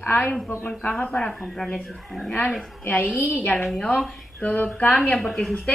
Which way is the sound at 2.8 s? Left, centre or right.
Left.